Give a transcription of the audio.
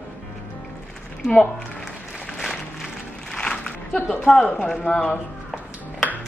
うまっ。ちょっとサラダ食べます。